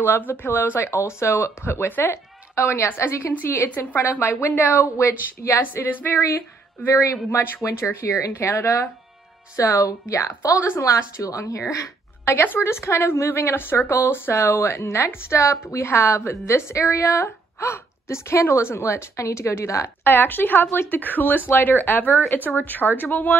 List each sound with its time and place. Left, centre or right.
0.0 s a woman's voice: left
1.9 s speech: left
2.5 s a woman's voice: left
3.7 s speech: left
4.8 s a woman's voice: left
5.6 s speech: left
7.2 s speech: left
7.6 s a woman's voice: left
9.8 s a woman's voice: left
12.3 s a woman's voice: left
20.0 s speech: left